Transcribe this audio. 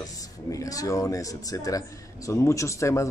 Fumigaciones, etcétera. Son muchos temas.